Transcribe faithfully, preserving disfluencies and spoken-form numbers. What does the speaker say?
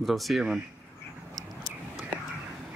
Drausije man.